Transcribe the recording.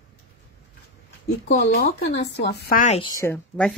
E coloca na sua faixa, vai